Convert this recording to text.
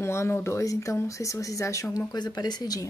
Um ano ou dois, então não sei se vocês acham alguma coisa parecidinha.